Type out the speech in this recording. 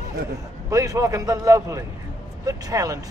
Please welcome the lovely, the talented.